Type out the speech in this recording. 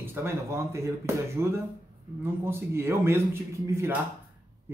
Tá vendo? Eu vou lá no terreiro pedir ajuda, não consegui. Eu mesmo tive que me virar.